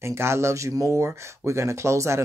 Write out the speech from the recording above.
And God loves you more. We're going to close out.